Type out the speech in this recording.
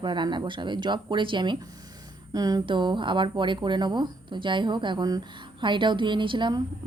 রান্না বসাবে। জব করেছি আমি, তো আবার পরে করে নেবো। তো যাই হোক, এখন হাঁড়িটাও ধুয়ে নিয়েছিলাম।